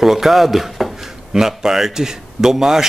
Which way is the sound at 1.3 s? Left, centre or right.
Centre.